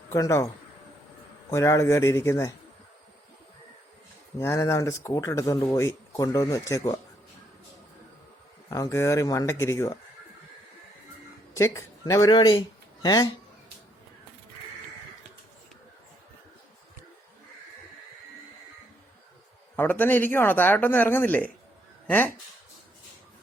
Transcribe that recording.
കണ്ടോ ഒരാൾ കയറിയിരിക്കുന്നേ. ഞാനെന്നാ അവന്റെ സ്കൂട്ടർ എടുത്തുകൊണ്ട് പോയി കൊണ്ടുവന്ന് വെച്ചേക്കുവാ. അവൻ കയറി മണ്ടയ്ക്കിരിക്കുവാ. ചെക്ക്, എന്നാ പരിപാടി? അവിടെ തന്നെ ഇരിക്കുവാണോ? താഴോട്ടൊന്നും ഇറങ്ങുന്നില്ലേ?